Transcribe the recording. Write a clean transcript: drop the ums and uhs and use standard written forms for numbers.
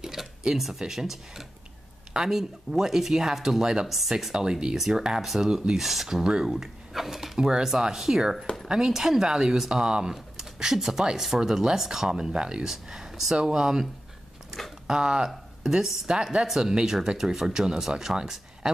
insufficient. I mean, what if you have to light up 6 LEDs? You're absolutely screwed. Whereas here, I mean, 10 values should suffice for the less common values. So that's a major victory for Jonos Electronics. And